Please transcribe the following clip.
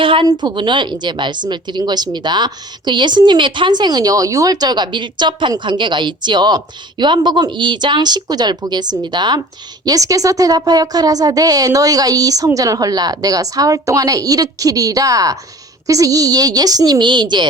한 부분을 이제 말씀을 드린 것입니다. 그 예수님의 탄생은요, 유월절과 밀접한 관계가 있지요. 요한복음 2장 19절 보겠습니다. 예수께서 대답하여 가라사대 너희가 이 성전을 헐라 내가 사흘 동안에 일으키리라. 그래서 이 예수님이 이제